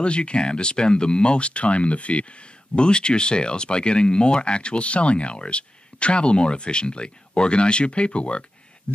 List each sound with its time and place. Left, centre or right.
0.0 s speech: left
2.7 s speech: left
8.9 s a sound: left